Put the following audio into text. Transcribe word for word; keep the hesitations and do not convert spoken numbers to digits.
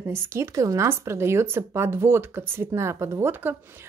Скидкой у нас продается подводка, цветная подводка.